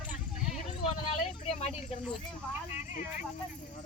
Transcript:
இருந்து போனனாலே இப்படியே மாட்டிட்டு கிடந்து வச்சு.